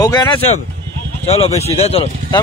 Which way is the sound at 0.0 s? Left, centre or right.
Centre.